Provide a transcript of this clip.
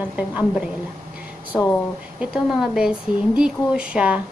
Tayong umbrella. So, ito mga besi, hindi ko siya